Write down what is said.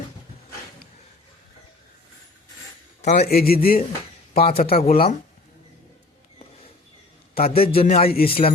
তারা এজিদি 5টা গোলাম, তাদের জন্য আজ ইসলাম।